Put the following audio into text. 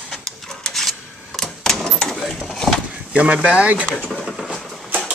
You got my bag?